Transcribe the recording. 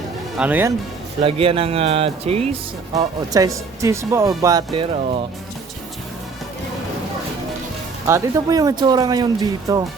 Ano yan? Lagyan ng cheese? O cheese ba or butter? O. At ito po yung itsura ngayon dito.